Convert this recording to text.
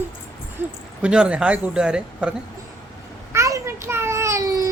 കുഞ്ഞു പറഞ്ഞേ ഹായ് കൂട്ടുകാരെ പറഞ്ഞേ.